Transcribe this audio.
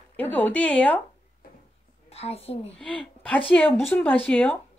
여기 어디예요? 밭이네. 밭이에요? 무슨 밭이에요?